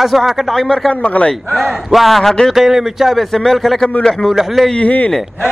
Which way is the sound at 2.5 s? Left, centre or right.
Centre.